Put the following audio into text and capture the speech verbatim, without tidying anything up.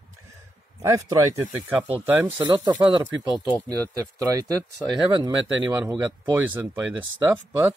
I've tried it a couple times. A lot of other people told me that they've tried it. I haven't met anyone who got poisoned by this stuff, but